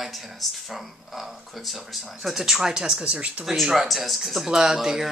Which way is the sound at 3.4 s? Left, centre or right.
Centre.